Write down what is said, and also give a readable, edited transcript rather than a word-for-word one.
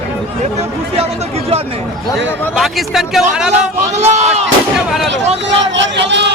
এতে খুশি আনন্দ কিছু আর নেই। পাকিস্তানকেও হারালো, অস্ট্রেলিয়াকেও হারালো।